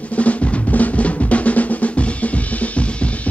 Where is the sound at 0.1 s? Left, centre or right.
Left.